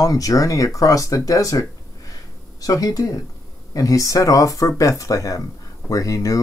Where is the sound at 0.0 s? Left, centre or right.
Left.